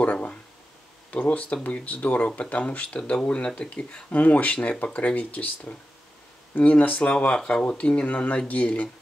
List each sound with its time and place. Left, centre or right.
0.0 s a sound: left
1.1 s speech: left
4.2 s speech: left